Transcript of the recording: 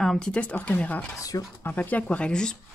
Un petit test hors caméra sur un papier aquarelle, juste.